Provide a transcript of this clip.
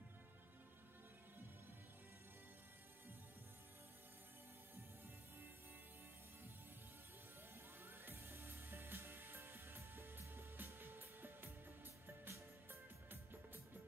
(no speech)